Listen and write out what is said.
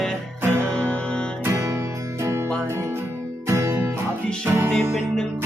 หาย ไป ภาพที่ฉันได้เป็นหนึ่ง